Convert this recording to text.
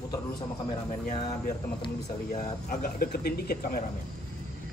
Putar dulu sama kameramennya biar teman-teman bisa lihat. Agak deketin dikit kameramen.